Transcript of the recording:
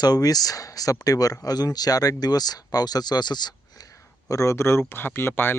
26 September, अजून 4 एक दिवस पावसाचं असंच रौद्ररूप आपल्याला पाहायला.